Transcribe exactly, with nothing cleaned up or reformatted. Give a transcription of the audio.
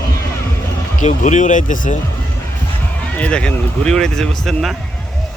কেউ ঘুড়ি উড়াইতেছে, এই দেখেন ঘুড়ি উড়াইতেছে, বুঝছেন না?